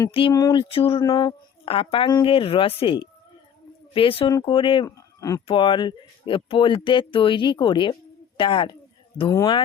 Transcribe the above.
মূল চূর্ণ আপাঙ্গের রসে পেষণ করে পলতে তৈরি করে তার ধোঁয়া।